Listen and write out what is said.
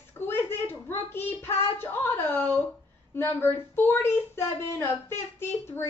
Exquisite rookie patch auto, numbered 47 of 53.